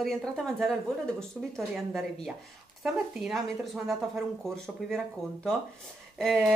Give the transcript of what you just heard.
Rientrata a mangiare al volo, devo subito riandare via. Stamattina, mentre sono andata a fare un corso, poi vi racconto,